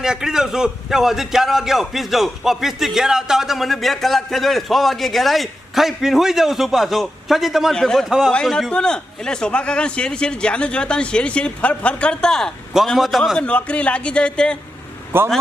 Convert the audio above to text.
નીકળી જાઉં છું તે હજુ 4 વાગે ઓફિસ જાઉં. ઓફિસથી ઘેર આવતા હોય તો મને 2 કલાક થઈ જાય. 6 વાગે ઘેર આવી ખાઈ પીને હુઈ જાઉં છું પાછો. છતી તમારે ભેગો થવા આવતો છું. કોઈ નતું ને એટલે શોભા કાકા શેરી શેરી જ્યાં જોયા ત્યાં શેરી શેરી ફર ફર કરતા. ગામમાં નોકરી લાગી જાય તે. ગામમાં.